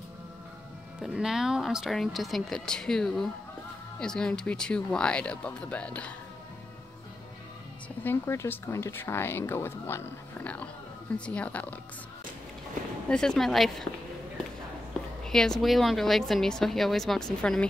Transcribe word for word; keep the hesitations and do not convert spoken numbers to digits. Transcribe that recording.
But now I'm starting to think that two is going to be too wide above the bed. So I think we're just going to try and go with one for now and see how that looks. This is my life. He has way longer legs than me, so he always walks in front of me.